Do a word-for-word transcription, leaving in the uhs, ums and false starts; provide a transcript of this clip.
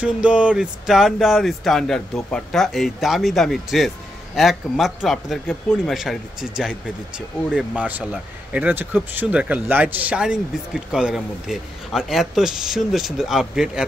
সুন্দর standard standard dupatta, এই দামি দামি ড্রেস একমাত্র আপনাদেরকে পূর্ণিমা শাড়ি দিচ্ছি, জাহিদ ভাই দিচ্ছে। ওরে মাশাআল্লাহ, এটা হচ্ছে খুব সুন্দর একটা light shining biscuit কালারের মধ্যে, আর এত সুন্দর সুন্দর আপডেট।